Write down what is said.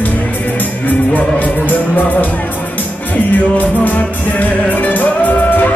You are the love your heart can hold.